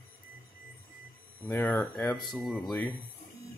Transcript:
And they are absolutely